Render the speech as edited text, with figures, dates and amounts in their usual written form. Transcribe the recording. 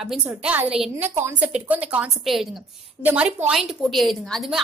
அப்படின்னு சொல்லிட்டு அதுல என்ன கான்செப்ட் இருக்கோ அந்த கான்செப்டை எழுதுங்க. இந்த மாதிரி பாயிண்ட் போட்டு எழுதுங்க. அதுவே.